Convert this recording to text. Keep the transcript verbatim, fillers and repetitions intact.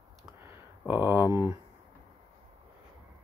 Um,